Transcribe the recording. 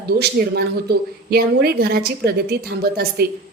दोष निर्माण होतो. यामुळे घराची प्रगती थांबत असते.